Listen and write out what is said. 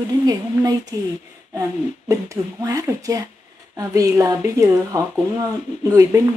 Đến ngày hôm nay thì bình thường hóa rồi cha. Vì là bây giờ họ cũng người bên.